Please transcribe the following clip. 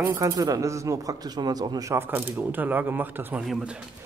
Kante, dann ist es nur praktisch, wenn man es auf eine scharfkantige Unterlage macht, dass man hier mit